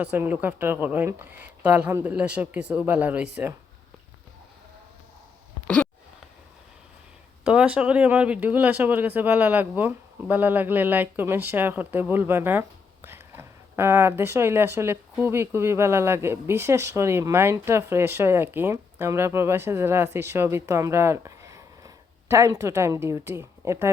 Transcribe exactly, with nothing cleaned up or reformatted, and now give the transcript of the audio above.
আছেন, look after করেন। তো আলহামদুলিল্লাহ সব কিছু ভালো রয়েছে। তো আশা করি আমার ভিডিওগুলো সবার কাছে ভালো লাগবো। ভালো লাগলে like, comment, share করতে ভুলবা না। আর দেশ হইলে আসলে খুবই খুবই ভালো লাগে, বিশেষ করে মাইন্ডটা ফ্রেশ হয় আর কি। আমরা প্রবাসে যারা আছি সবই তো আমরা time to time duty এটা।